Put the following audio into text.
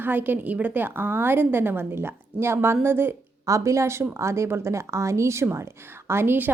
സഹായിക്കാൻ ഇവിടുത്തെ ആരും തന്നെ വന്നില്ല. ഞാൻ വന്നത് അഭിലാഷും അതേപോലെ തന്നെ അനീഷുമാണ്. അനീഷ്.